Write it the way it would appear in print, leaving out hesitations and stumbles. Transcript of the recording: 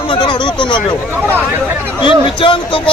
అని అడుగుతున్నాం మేము. ఈ మిచాంగ్ తుఫాన్.